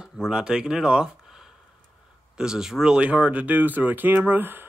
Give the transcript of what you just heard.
We're not taking it off. This is really hard to do through a camera.